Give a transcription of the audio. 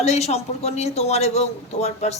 এই সম্পর্ক নিয়ে তোমার এবং তোমার।